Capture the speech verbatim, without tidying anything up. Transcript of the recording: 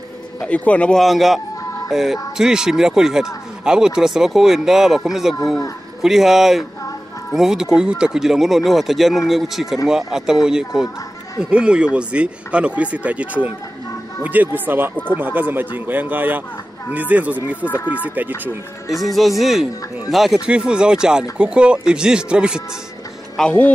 Ikoranabuhanga eh, turishimira ko rihari, ahubwo turasaba ko wenda bakomeza kuriha umuvuduko wihuta kugira ngo noneho hatagira n'umwe ucikanwa atabonye kode. Nk'umuyobozi hano kuri site ya Gicumbi, ugiye gusaba uko muhagaze magingo aya ngaya, ni izihe nzozi mwifuza kuri iyi site ya Gicumbi? Izi nzozi ntacyo twifuzaho cyane kuko ibyinshi turabifite ahubwo.